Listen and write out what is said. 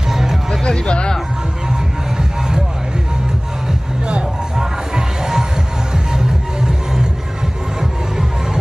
在这里边啊。